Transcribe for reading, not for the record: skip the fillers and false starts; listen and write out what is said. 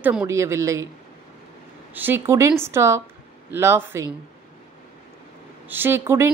முடியவில்லை. She couldn't stop laughing. She couldn't.